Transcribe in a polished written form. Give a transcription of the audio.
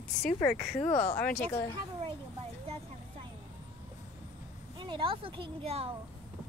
Super cool. I'm gonna take a look. It doesn't have a radio, but it does have a siren. And it also can go.